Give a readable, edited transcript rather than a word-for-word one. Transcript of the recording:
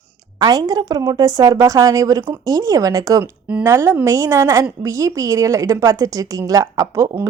ஐங்கரம் promoter சார்பாக அனைவருக்கும் இனிய வணக்கம். நல்ல மெயினான அண்ட் விஐபி ஏரியாவில் இடம் பார்த்துட்டு இருக்கீங்களா? அப்போது.